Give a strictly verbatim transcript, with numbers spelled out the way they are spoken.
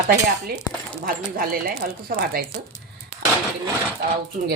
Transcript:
आता हे आपले भाजून झालेलं आहे, हलकंसं भाजायचं. आता इकडे मी तवा उचलून घेतला.